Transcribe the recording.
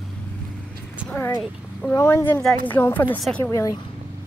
Alright, Rowan Zimzag is going for the second wheelie.